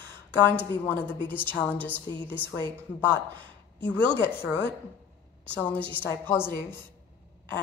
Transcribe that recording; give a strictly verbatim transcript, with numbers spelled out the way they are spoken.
Going to be one of the biggest challenges for you this week, but you will get through it so long as you stay positive.